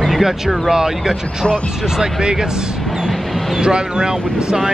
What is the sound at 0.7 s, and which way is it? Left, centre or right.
Speech, centre.